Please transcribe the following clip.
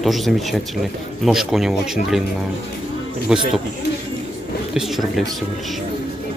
Тоже замечательный. Ножка у него очень длинная. Выступ. 1000 рублей всего лишь.